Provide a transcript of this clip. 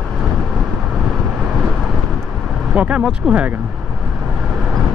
Qualquer moto escorrega.